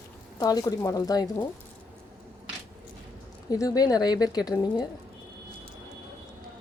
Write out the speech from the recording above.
தாலிக்கொடி model தான் இதுவும். இதுவுமே நிறைய பேர் கேட்டிருந்தீங்க.